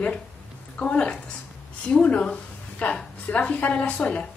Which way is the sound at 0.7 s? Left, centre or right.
Left.